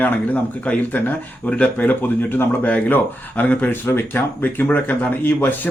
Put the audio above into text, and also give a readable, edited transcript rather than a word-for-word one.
ആണെങ്കിൽ നമുക്ക് കയ്യിൽ തന്നെ ഒരു ഡപ്പയിലോ പൊതിഞ്ഞിട്ട് നമ്മുടെ ബാഗിലോ അല്ലെങ്കിൽ പേഴ്സിലോ വെക്കാം. വെക്കുമ്പോഴൊക്കെ എന്താണ് ഈ വശ്യ